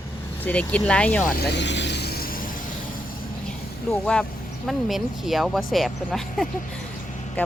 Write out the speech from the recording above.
สิได้กินหลายยอดบัดนี้ ลูกว่ามันเหม็นเขียวบ่แซ่บเพิ่นว่า